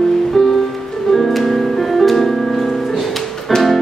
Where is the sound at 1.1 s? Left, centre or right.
Centre.